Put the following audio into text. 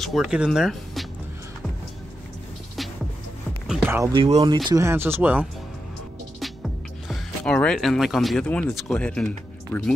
Just work it in there. Probably will need two hands as well. All right, and like on the other one, let's go ahead and remove.